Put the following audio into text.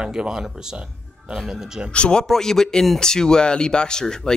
And give 100%. Then I'm in the gym. So what brought you into Lee Baxter?